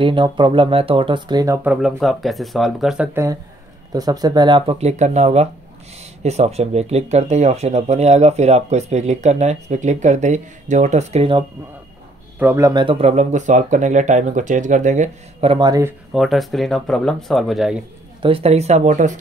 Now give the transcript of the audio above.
Screen off problem है तो auto screen off problem को आप कैसे सॉल्व कर सकते हैं। तो सबसे पहले आपको क्लिक करना होगा इस ऑप्शन पे। क्लिक करते ही ऑप्शन ओपन ही आएगा, फिर आपको इस पर क्लिक करना है। इस पर क्लिक करते ही जो auto screen off problem है तो प्रॉब्लम को सॉल्व करने के लिए टाइमिंग को चेंज कर देंगे और हमारी auto screen off problem solve हो जाएगी। तो इस तरीके से आप ऑटो।